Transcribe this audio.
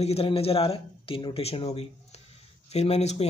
की तरह नज़र आ रहा है, 3 रोटेशन हो गई। फिर मैंने इसको।